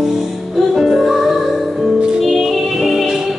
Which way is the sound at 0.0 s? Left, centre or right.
Centre.